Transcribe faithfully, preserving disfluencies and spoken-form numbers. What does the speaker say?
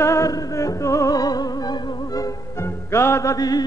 De todo, cada día.